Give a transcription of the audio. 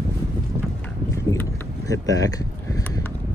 Head back.